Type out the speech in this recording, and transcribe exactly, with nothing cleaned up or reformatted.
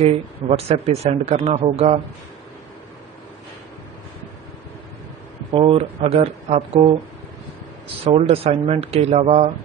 WhatsApp पे send करना होगा। और अगर आपको सोल्ड असाइनमेंट के अलावा।